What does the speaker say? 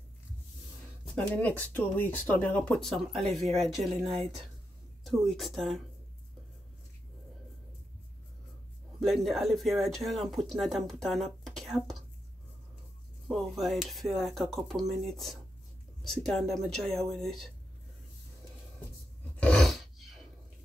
Now the next 2 weeks, so I'm gonna put some aloe vera gel in it. 2 weeks time. Blend the aloe vera gel and put it and put on a cap over it for like a couple minutes. Sit under my dryer with it.